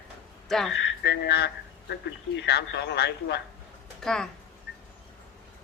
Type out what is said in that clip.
จ้ะ แต่มันเป็น 432 หลายกว่า ค่ะ